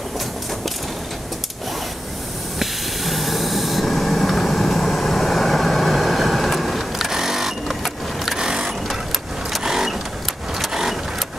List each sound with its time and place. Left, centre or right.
2.6 s hiss: centre
7.1 s sewing machine: centre
8.4 s vehicle: centre